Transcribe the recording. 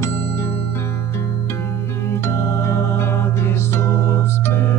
Y nadie sospecha.